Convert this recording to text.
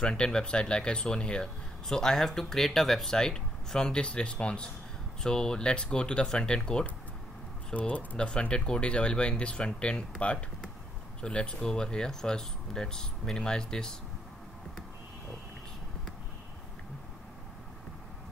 Front end website like I shown here. So I have to create a website from this response. So let's go to the front end code. So the front end code is available in this front end part. So let's go over here. First, let's minimize this.